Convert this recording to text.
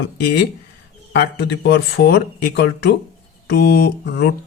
A r to the power four equal to 2 root.